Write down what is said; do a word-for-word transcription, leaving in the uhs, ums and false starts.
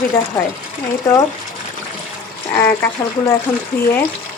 সুবিধা হয়। এই তো কাঁঠালগুলো এখন ধুয়ে।